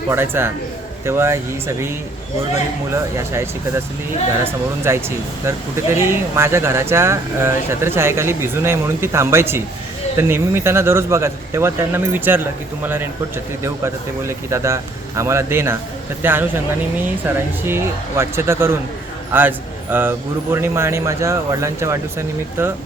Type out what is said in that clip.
पडायचा तेव्हा ही सगळी गोरगरीब मुलं या शाळेत शिकत असलेली घरासमोरून जायची, तर कुठेतरी माझ्या घराच्या छत्रछायेखाली भिजू नये म्हणून ती थांबायची. तर नेहमी मी त्यांना दररोज बघायचं. तेव्हा त्यांना मी विचारलं की तुम्हाला रेनकोट छत्री देऊ का? तर ते बोलले की दादा, आम्हाला दे ना. तर त्या अनुषंगाने मी सरांशी वाच्यता करून आज गुरुपौर्णिमा आणि माझ्या वडिलांच्या वाढदिवसानिमित्त.